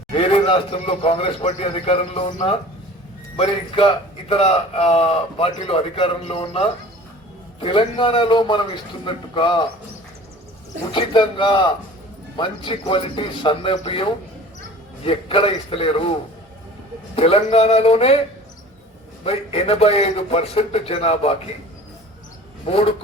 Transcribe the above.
వేరే రాష్ట్రంలో కాంగ్రెస్ పార్టీ అధికారంలో ఉన్నా, మరి ఇంకా ఇతర పార్టీలు అధికారంలో ఉన్నా, తెలంగాణలో మనం ఇస్తున్నట్టుగా ఉచితంగా మంచి క్వాలిటీ సన్న బియ్యం ఎక్కడ ఇస్తలేరు. తెలంగాణలోనే మరి 85% జనాభాకి 3.